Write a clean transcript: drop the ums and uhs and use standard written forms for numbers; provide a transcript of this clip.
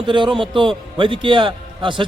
ಮತ್ತು ವೈದ್ಯಕೀಯ.